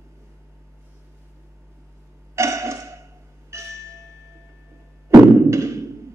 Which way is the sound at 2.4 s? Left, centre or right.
Right.